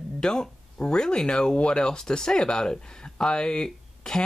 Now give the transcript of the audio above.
Don't really know what else to say about it. I can.